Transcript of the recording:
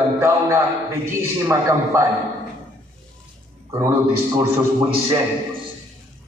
Una bellísima campaña con unos discursos muy serios.